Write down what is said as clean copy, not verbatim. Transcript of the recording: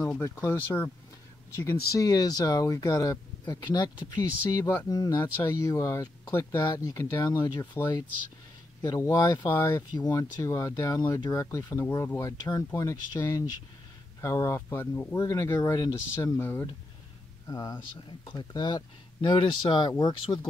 A little bit closer. What you can see is we've got a connect to PC button. That's how you click that and you can download your flights. You got a Wi-Fi if you want to download directly from the Worldwide Turnpoint Exchange. Power off button. But we're going to go right into sim mode. So I click that. Notice it works with